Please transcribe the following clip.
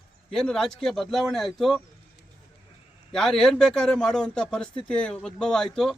ಏನು ರಾಜಕೀಯ ಬದಲಾವಣೆ ಆಯಿತು, ಯಾರು ಏನು ಬೇಕಾದ್ರೆ ಮಾಡುವಂಥ ಪರಿಸ್ಥಿತಿ ಉದ್ಭವ ಆಯಿತು.